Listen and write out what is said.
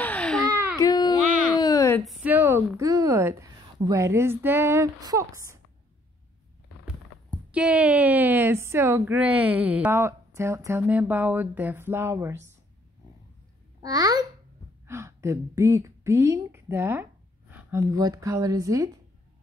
Good, so good. Where is the fox? Yes, so great. Tell me about the flowers. What? The big pink, да? And what color is it?